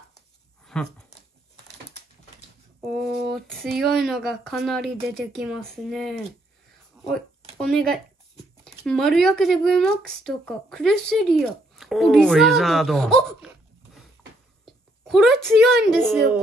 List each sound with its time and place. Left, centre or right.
0.7 s speech: centre
2.8 s speech: centre
7.0 s a sound: centre
7.6 s speech: centre
14.6 s a sound: centre
16.1 s speech: centre